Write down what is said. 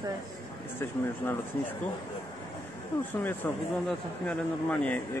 Jesteśmy już na lotnisku. No w sumie co, wygląda to w miarę normalnie.